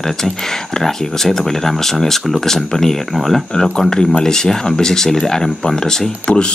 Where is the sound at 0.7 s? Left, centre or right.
Centre.